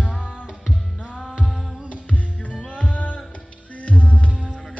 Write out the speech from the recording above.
Eso es lo que